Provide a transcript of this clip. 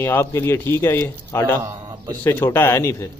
आपके लिए ठीक है ये आडा? हाँ, इससे छोटा है नहीं फिर।